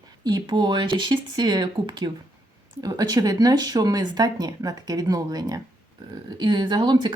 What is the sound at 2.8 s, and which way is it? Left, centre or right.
Speech, right.